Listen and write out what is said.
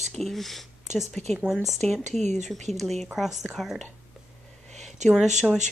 Scheme, just picking one stamp to use repeatedly across the card. Do you want to show us